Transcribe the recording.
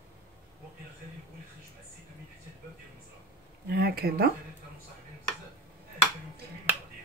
هكذا.